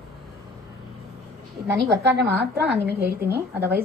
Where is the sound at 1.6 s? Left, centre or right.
Right.